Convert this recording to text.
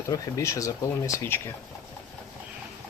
Трохи більше за полум'я свічки.